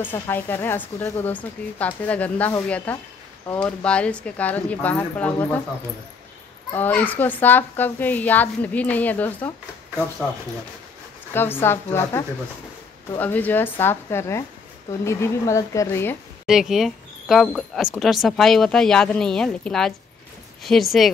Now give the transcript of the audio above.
सफाई कर रहे हैं स्कूटर को दोस्तों, क्योंकि काफ़ी ज़्यादा गंदा हो गया था और बारिश के कारण ये बाहर पड़ा हुआ था और इसको साफ़ कब के याद भी नहीं है दोस्तों, कब साफ हुआ था। तो अभी जो है साफ़ कर रहे हैं, तो निधि भी मदद कर रही है। देखिए कब स्कूटर सफाई हुआ था याद नहीं है, लेकिन आज फिर से।